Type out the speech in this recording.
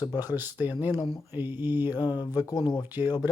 Себе християнином і виконував ті обряди.